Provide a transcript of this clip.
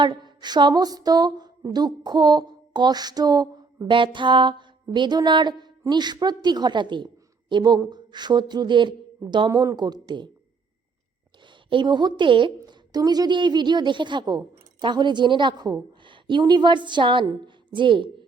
সমস্ত দুঃখ, কষ্ট, ব্যথা, বেদনার নিষ্পত্তি ঘটাতে এবং শত্রুদের দমন করতে। এই মুহূর্তে তুমি যদি এই ভিডিও দেখে থাকো, তাহলে জেনে রাখো, ইউনিভার্স চান যে